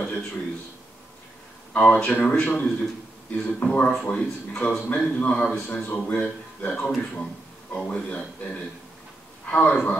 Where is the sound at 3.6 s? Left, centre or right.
Left.